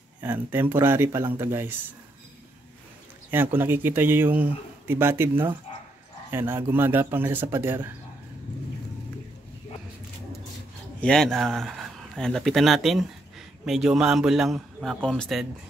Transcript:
Yan, temporary pa lang to guys. Yan, kung nakikita nyo yung tibatib, no? Yan, gumagapang na siya sa pader. Yan, ayan, lapitan natin. Medyo umaambon lang mga homestead.